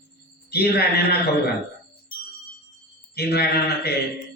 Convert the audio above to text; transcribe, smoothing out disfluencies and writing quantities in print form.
तीन राण्यांना खाऊ घालतात. तीन राण्यांना ते.